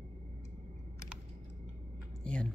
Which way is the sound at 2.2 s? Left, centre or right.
Centre.